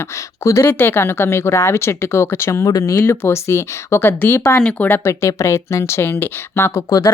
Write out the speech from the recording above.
కుదిరితే కనుక మీకు రావి చెట్టుకు ఒక చెంబుడు నీళ్లు పోసి ఒక దీపాన్ని కూడా పెట్టే ప్రయత్నం చేయండి. మాకు కుదర.